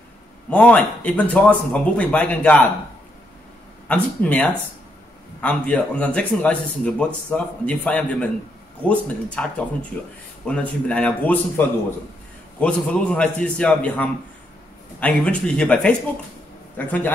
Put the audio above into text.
Moin, ich bin Thorsten vom Boping Bike and Garden. Am 7. März haben wir unseren 36. Geburtstag und den feiern wir mit dem Tag der offenen Tür. Und natürlich mit einer großen Verlosung. Große Verlosung heißt dieses Jahr, wir haben ein Gewinnspiel hier bei Facebook. Da könnt ihr